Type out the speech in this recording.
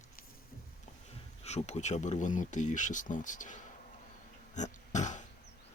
Щоб хоча б рванути її 16.